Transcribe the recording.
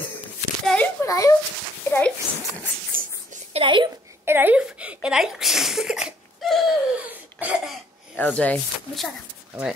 LJ. Shut up. Wait.